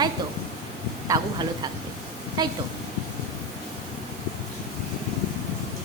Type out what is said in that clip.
তাই তো? তাবু ভালো থাকবে, তাই তো?